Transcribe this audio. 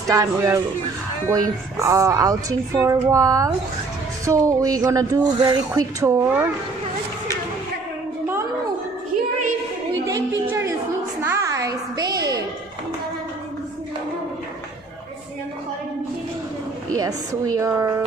Time we are going outing for a while, so we're gonna do very quick tour. Mamu, here if we take picture, it looks nice, babe. Yes, we are.